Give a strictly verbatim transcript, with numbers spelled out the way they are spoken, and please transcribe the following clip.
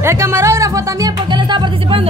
El camarógrafo también, porque él está participando.